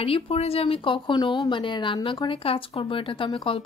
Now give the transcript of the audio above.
শাড়ি পরে যে আমি কখনো মানে রান্নাঘরে কাজ করবো এটা তো আমি কল্পনা।